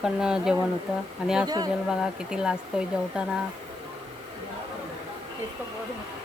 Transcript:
पण जेवण होतं आणि हा सुजल बघा किती लाजतोय जेवताना.